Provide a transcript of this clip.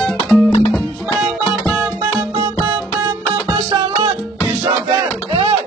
Mama, mama, mama, mama, Charlotte. Pigeon vert.